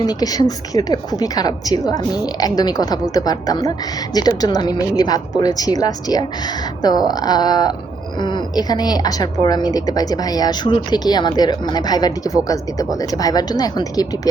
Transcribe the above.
Communication স্কিলটা খুবই খারাপ ছিল, আমি একদমই কথা বলতে পারতাম না, যেটার জন্য আমি মেইনলি বাদ পড়েছি লাস্ট ইয়ার। তো এখানে আসার পর আমি দেখতে পাই যে ভাইয়া শুরুর থেকেই আমাদের মানে ভাইভার দিকে ফোকাস দিতে বলে যে ভাইভার জন্য এখন থেকেই প্রিপেয়ার।